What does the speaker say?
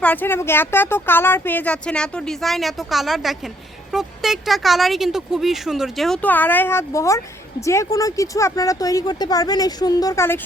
পারছেন এবং এত এত কালার পেয়ে যাচ্ছেন, এত ডিজাইন, এত কালার। দেখেন প্রত্যেকটা কালারই কিন্তু খুবই সুন্দর। যেহেতু 2.5 হাত বহর, যে কোনো কিছু আপনারা তৈরি করতে পারবেন এই সুন্দর কালেকশন।